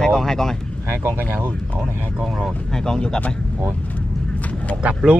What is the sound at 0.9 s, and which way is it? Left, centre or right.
Speech, right.